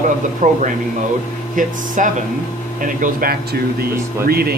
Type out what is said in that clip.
Of the programming mode, hit 7, and it goes back to the reading.